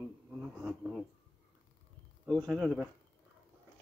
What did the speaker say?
Oh, saya coba.